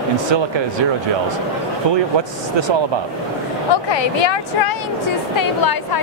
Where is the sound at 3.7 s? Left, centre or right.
Left.